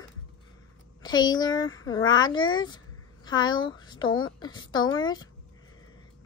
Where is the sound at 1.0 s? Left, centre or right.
Centre.